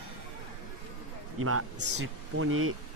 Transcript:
今、尻尾に。